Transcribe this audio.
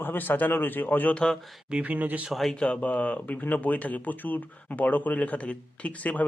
সাজানো রয়েছে, অযথা বিভিন্ন যে সহায়িকা বা বিভিন্ন বই থাকে প্রচুর বড় করে লেখা থাকে, ঠিক সেভাবে।